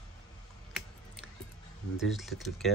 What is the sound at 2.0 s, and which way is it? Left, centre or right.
Speech, centre.